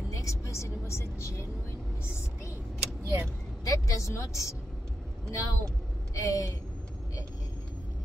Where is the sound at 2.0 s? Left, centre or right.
Left.